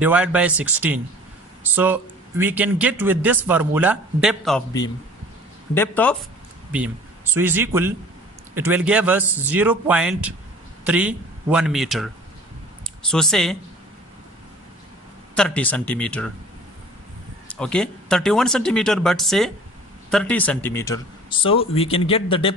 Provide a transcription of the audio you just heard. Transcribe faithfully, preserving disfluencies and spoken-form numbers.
Divide by sixteen. So we can get with this formula depth of beam. Depth of beam. So is equal, it will give us zero point three one meter. So say thirty centimeter. Okay, thirty-one centimeter, but say thirty centimeter. So we can get the depth.